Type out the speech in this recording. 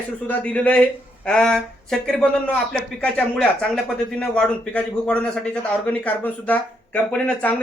सुद्धा दिलेलं आहे. शेतकरी बंधूंनो, आपल्या पिकाच्या मुळ्या चांगल्या पद्धतीने वाढून पिकाची भूक वाढवण्यासाठी त्याच्यात ऑर्गॅनिक कार्बन सुद्धा कंपनीनं चांगलं.